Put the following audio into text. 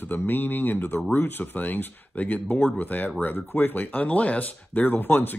the meaning and to the roots of things, they get bored with that rather quickly, unless they're the ones that